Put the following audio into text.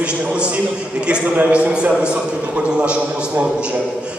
Фізичних осіб, який складає 80% доходів нашого обласного бюджету.